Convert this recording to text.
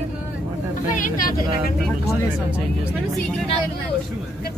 What happened? Gujarat change.